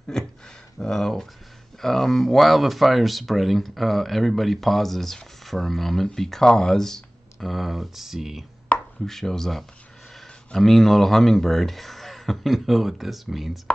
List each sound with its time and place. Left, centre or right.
0.1 s speech: centre
7.3 s speech: centre
8.7 s chopping: left
9.0 s speech: centre